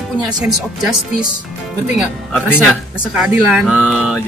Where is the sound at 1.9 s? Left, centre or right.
Centre.